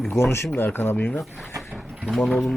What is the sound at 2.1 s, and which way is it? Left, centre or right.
Speech, centre.